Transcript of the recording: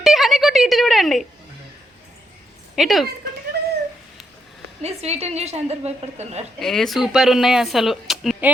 హనీకుట్టి ఇటు చూడండి, ఇటు. నీ స్వీట్ చూసి అందరు భయపడుతున్నారు. ఏ సూపర్ ఉన్నాయి అసలు.